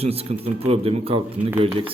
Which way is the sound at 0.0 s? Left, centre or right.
Right.